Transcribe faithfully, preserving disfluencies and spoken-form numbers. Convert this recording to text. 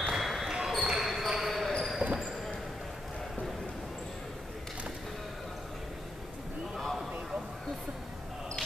Did we eat all the bagels?